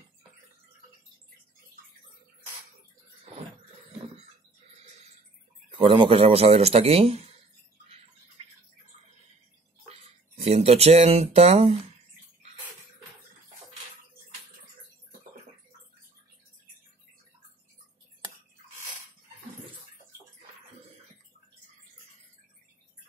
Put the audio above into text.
Recordemos que el rebosadero está aquí. 180.